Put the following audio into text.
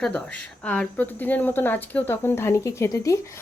10। আর প্রতিদিনের মতন আজকেও তখন ধানিকে খেতে দিই।